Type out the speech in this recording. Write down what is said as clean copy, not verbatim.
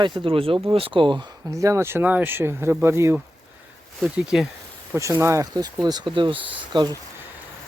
Друзі, обов'язково для починаючих грибарів, хто тільки починає, хтось колись ходив, скажу,